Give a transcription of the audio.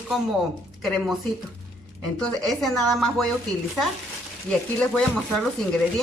Como cremosito. Entonces ese nada más voy a utilizar y aquí les voy a mostrar los ingredientes.